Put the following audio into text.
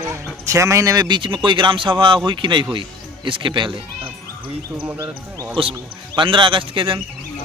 6 महीने में बीच में कोई ग्राम सभा हुई कि नहीं हुई इसके पहले? हुई तो मगर उस 15 अगस्त के दिन।